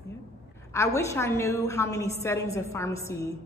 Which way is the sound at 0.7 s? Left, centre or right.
Centre.